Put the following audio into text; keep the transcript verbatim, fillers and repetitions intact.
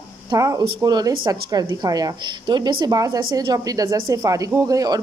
था उसको उन्होंने सच कर दिखाया। तो इनमें से बाज़ ऐसे हैं जो अपनी नज़र से फ़ारिग हो गए और।